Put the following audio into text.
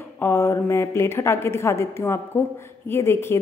और मैं प्लेट हटा के दिखा देती हूँ आपको। ये देखिए।